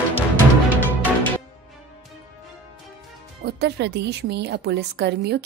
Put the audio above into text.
उत्तर प्रदेश में अब पुलिसकर्मियों।